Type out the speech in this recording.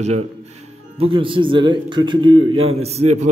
Bugün sizlere kötülüğü, yani size yapılan